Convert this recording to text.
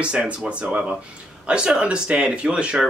Sense whatsoever. I just don't understand, if you're the show.